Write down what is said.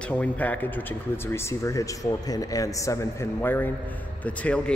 Towing package, which includes a receiver hitch, 4-pin and 7-pin wiring. The tailgate.